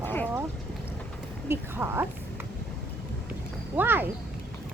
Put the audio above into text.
Because why?